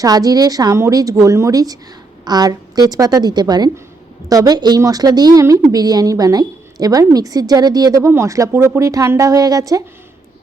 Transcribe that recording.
সাজিরে, সামরিচ, গোলমরিচ আর তেজপাতা দিতে পারেন, তবে এই মশলা দিয়েই আমি বিরিয়ানি বানাই। এবার মিক্সির জারে দিয়ে দেবো। মশলা পুরোপুরি ঠান্ডা হয়ে গেছে।